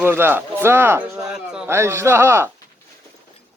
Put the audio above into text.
Burada. Can. Əjdaha.